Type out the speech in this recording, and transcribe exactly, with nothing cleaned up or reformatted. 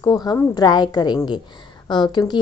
को हम ड्राई करेंगे, क्योंकि।